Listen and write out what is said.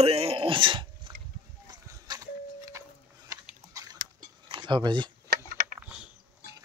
लो भाई जी।